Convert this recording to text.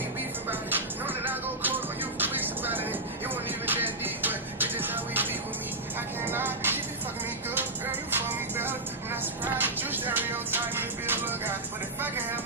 Beef about it. Know that I go cold on you for weeks about it. It wasn't even that deep, but it's just how we be with me. I can't lie, she be fucking me good. Girl, you fuck me better. I'm not surprised that you stereotype me to be a little guy. But if I can have